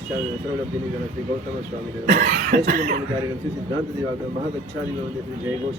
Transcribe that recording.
સર્વલબ્ધિ નિદાન શ્રી ગૌતમ સ્વામી નમઃ. શ્રેષ્ઠ બ્રહ્મચારી શ્રી સિદ્ધાંત દિવાકર મહાગચ્છાદિ વંદે શ્રી જય ઘોષ.